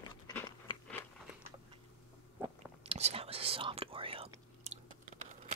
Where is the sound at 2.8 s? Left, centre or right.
Centre.